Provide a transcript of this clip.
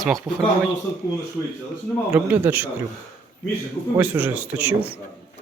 Змог пофарбувати. Токарного станку воно швидше, але ж нема в мене Роблю далі токарного. крюк. Міша, купи мені Ось уже станок сточив. токарний.